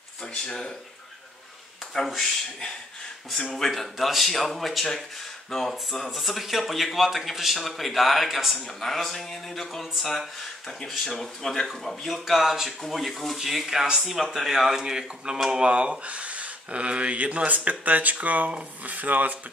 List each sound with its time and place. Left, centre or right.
0.5 s speech: centre
3.5 s a man's voice: centre
8.8 s a man's voice: centre; by 19.3 s right